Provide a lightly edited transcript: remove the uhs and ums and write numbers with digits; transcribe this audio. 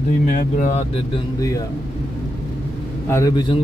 दैमाया बिराद देरदों दैया, आरो बेजों।